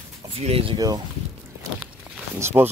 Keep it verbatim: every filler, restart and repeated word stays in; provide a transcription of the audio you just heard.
A few days ago. And supposedly.